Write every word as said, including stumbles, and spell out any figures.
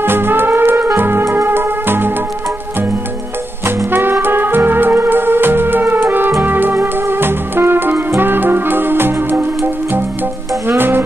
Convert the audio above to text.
(no speech)